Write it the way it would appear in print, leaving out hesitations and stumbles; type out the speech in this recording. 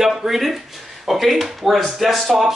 Upgraded, okay? Whereas desktops